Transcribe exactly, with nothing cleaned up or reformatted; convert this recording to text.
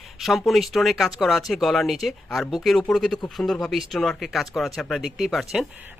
সম্পূর্ণ স্টোনের কাজ করা আছে গলার নিচে, আর বুকের উপরেও কিন্তু খুব সুন্দরভাবে স্টোন ওয়ার্কের কাজ করা আছে, আপনারা দেখতেই পাচ্ছেন।